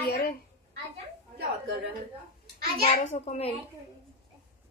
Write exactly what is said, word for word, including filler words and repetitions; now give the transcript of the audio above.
अरे क्या बात कर रहे हैं? बारह सौ कमेंट।